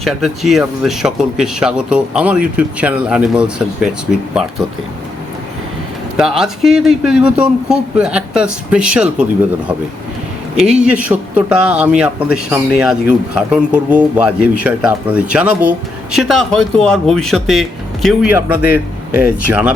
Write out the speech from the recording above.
চ্যাটার্জি, আপনাদের সকলকে স্বাগত আমার YouTube channel Animals and Pets with পার্থতে। তা আজকের এই প্রতিবেদন খুব একটা স্পেশাল প্রতিবেদন হবে। এই যে সত্যটা আমি আপনাদের সামনে আজকে উদ্ঘাটন করব বা যে বিষয়টা আপনাদের জানাবো, সেটা হয়তো আর ভবিষ্যতে কেউই আপনাদের জানাবে।